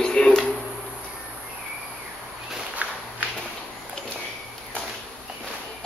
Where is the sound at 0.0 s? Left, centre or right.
Centre.